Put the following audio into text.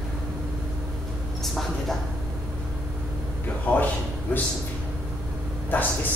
Was machen wir dann? Gehorchen müssen wir. Das wissen.